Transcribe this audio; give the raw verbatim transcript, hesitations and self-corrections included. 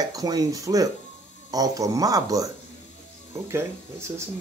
Queen Flip off of my butt. Okay, let's hear some.